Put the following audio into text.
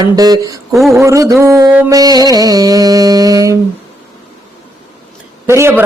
கூறுதுமே. பெரிய.